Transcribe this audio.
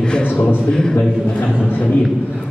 كأس فلسطين بين أهل الخليل.